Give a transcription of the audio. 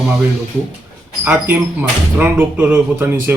આવેલું હતું. આ કેમ્પમાં ત્રણ ડૉક્ટરોએ પોતાની સેવા.